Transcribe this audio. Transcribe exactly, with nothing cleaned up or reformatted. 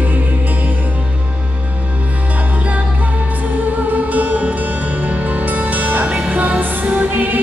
Aku.